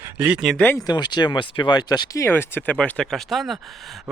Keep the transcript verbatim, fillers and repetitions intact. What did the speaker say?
Літній день, тому що чимось співають пташки, ось це те бачите каштана.